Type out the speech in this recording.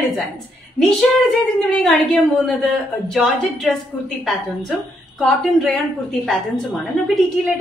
Designs. Nisha designs ഇന്നിവിടെ കാണിക്കാൻ പോകുന്നത് georgette dress kurti പാറ്റേൺസും cotton rayon kurti പാറ്റേൺസുമാണ്. നമുക്ക് ഡീറ്റെയിൽ ആയിട്ട്.